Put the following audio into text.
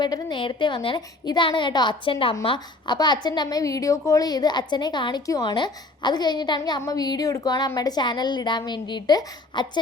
നേരത്തെ വന്നതാണ്. ഇതാണ് കേട്ടോ അച്ഛന്റെ അമ്മ. അപ്പോൾ അച്ഛന്റെ അമ്മയെ വീഡിയോ കോൾ ചെയ്ത് അച്ഛനെ കാണിക്കുവാണ്. അത് കഴിഞ്ഞിട്ടാണെങ്കിൽ അമ്മ വീഡിയോ എടുക്കുവാണ് അമ്മയുടെ ചാനലിൽ ഇടാൻ വേണ്ടിയിട്ട്. അച്ഛൻ.